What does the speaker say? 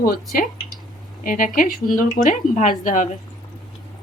হচ্ছে, এটাকে সুন্দর করে ভাজতে হবে।